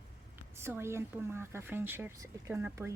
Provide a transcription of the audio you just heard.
So ayan po mga ka-friendships, ito na po.